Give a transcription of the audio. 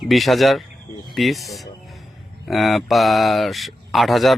20,000 piece, 8,000।